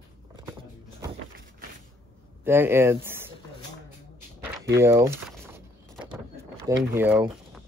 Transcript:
Then it's here. Then here.